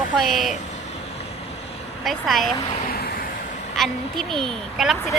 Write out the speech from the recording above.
ค่อยไปใส่ อันที่นี่กำลังสิเดิน